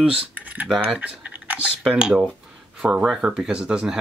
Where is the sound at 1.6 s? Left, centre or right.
Centre.